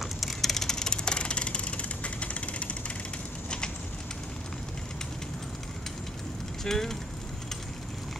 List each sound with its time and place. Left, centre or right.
0.0 s vehicle: centre; by 2.8 s left
6.6 s speech: centre